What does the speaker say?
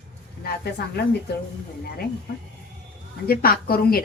आणि आता चांगलं वितळून घेणार आहे आपण, म्हणजे पाक करून घेणार.